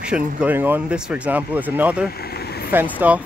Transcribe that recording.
Going on. This, for example, is another fenced off.